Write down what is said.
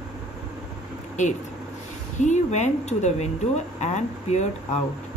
Eighth, he went to the window and peered out.